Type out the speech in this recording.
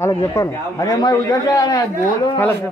వాళ్ళకి చెప్పాను. अरे मैं उधर से आना है, बोलो ना। వాళ్ళకి.